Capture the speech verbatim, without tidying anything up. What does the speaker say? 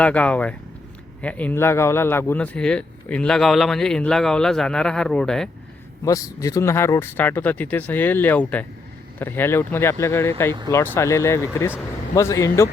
गाव आहे. ह्या इंदला गावला लागूनच, हे इंदला गावला म्हणजे इंदला गावला जाणारा हा रोड आहे. बस जिथून हा रोड स्टार्ट होता तिथेच हे लेआउट आहे. तर ह्या लेआउटमध्ये आपल्याकडे काही प्लॉट्स आलेले आहे विक्रीस. बस इंडो.